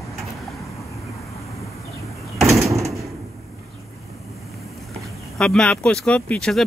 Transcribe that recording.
अब मैं आपको इसको पीछे से